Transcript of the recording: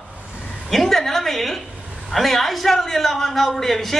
இந்த நிலைமையில் அன்னை ஆயிஷா ரலியல்லாஹு அன்ஹா அவருடைய விஷயம்.